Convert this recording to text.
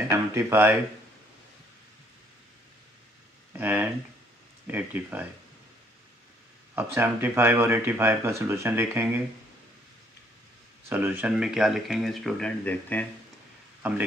75 and 85। अब 75 और 85 का सोल्यूशन लिखेंगे। सोल्यूशन में क्या लिखेंगे स्टूडेंट, देखते हैं। हम।